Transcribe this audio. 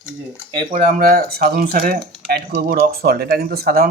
এরপরে আমরা স্বাদ অনুসারে অ্যাড করবো রক সল্ট। এটা কিন্তু সাধারণ।